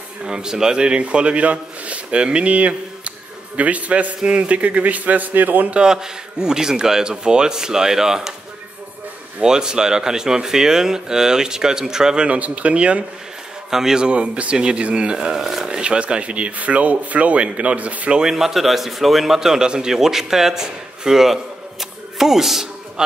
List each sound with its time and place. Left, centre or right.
0.2 s a man's voice: centre; by 5.8 s right
5.8 s speech: centre
9.4 s speech: centre
12.3 s a man's voice: right
13.7 s a man's voice: centre
15.3 s a man's voice: centre; by 18.2 s right
18.2 s a man's voice: centre